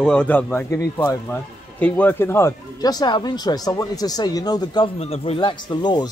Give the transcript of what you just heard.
Well done, man. Give me five, man. Keep working hard. Just out of interest, I wanted to say, you know, the government have relaxed the laws.